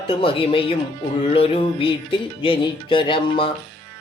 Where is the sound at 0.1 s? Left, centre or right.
Left.